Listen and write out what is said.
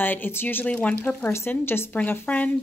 But it's usually one per person. Just bring a friend.